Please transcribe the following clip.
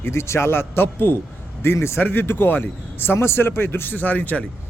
ఇది చాలా తప్పు. దీన్ని సరిదిద్దుకోవాలి. సమస్యలపై దృష్టి సారించాలి.